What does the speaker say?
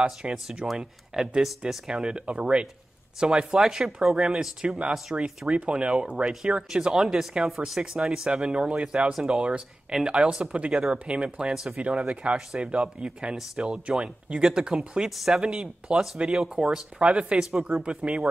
Last chance to join at this discounted of a rate. So my flagship program is TubeMastery 3.0 right here, which is on discount for $697, normally $1,000. And I also put together a payment plan, so if you don't have the cash saved up, you can still join. You get the complete 70 plus video course, private Facebook group with me where